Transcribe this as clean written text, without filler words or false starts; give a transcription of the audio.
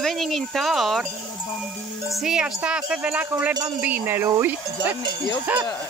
Vegnin intor. Sì, al sta a fevelâ cun le bambine lui. Gianni, io